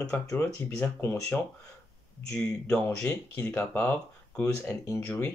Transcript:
Manufacturer ti bizin konsian du danze ki li kapav koz enn injury.